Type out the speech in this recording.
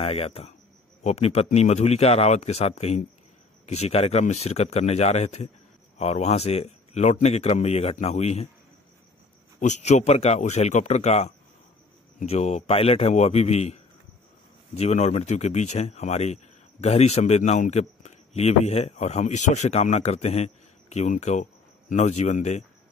गया था। वो अपनी पत्नी मधुलिका रावत के साथ कहीं किसी कार्यक्रम में शिरकत करने जा रहे थे और वहां से लौटने के क्रम में ये घटना हुई है। उस चॉपर का, उस हेलीकॉप्टर का जो पायलट है वो अभी भी जीवन और मृत्यु के बीच है। हमारी गहरी संवेदना उनके लिए भी है और हम ईश्वर से कामना करते हैं कि उनको नवजीवन दे।